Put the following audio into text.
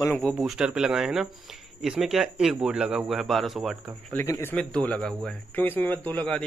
वो बूस्टर पे लगाए हैं ना, इसमें क्या एक बोर्ड लगा हुआ है 1200 वाट का, लेकिन इसमें दो लगा हुआ है। क्यों इसमें मैं दो लगा दिया?